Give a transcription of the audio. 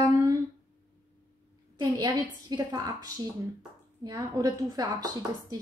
Denn er wird sich wieder verabschieden, ja, oder du verabschiedest dich.